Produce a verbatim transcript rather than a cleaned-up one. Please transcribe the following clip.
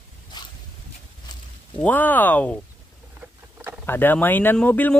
Wow, ada mainan mobil.